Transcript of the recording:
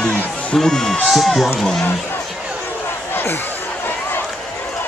The 46-yard line.